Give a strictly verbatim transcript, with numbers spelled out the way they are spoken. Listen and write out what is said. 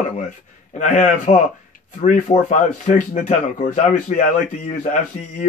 It with. And I have uh, three, four, five, six Nintendo cords. Obviously, I like to use the F C E.